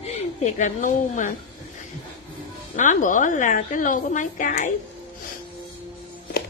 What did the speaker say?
Thiệt là nu mà. Nói bữa là cái lô có mấy cái.